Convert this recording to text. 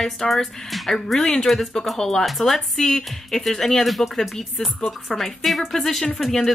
Stars. I really enjoyed this book a whole lot. So let's see if there's any other book that beats this book for my favorite position for the end of